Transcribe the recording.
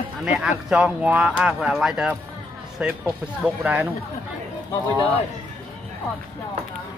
អានេះអាងខ្យងងអើអាឡៃតែសេព Facebook ដែរនោះ មកវិញលើ។